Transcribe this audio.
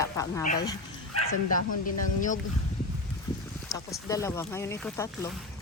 Pa nga ba yan? Isang dahon din ng nyog. Tapos dalawa. Ngayon ito tatlo.